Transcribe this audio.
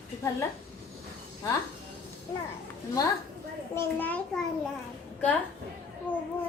तू खाल्ला? हा, मग? मी नाही करणार. का?